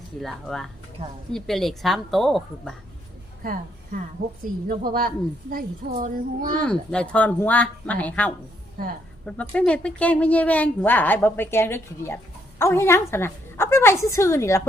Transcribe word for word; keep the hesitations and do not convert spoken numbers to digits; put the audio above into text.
สิล่ะว่า ค่ะ นี่เป็นเลขสามโตคือบ่า ค่ะห้าหกสี่เนาะเพราะว่า อืม ได้ทอนหัว อืมได้ทอนหัวมาให้เฮา ค่ะ เพิ่นมาไปแม่ไปแกงไม่ยายแวงว่าไอ้บ่ไปแกงเด้อขี้เดียดเอาให้หยังซั่นน่ะเอาไปไว้ซื่อๆนี่ล่ะ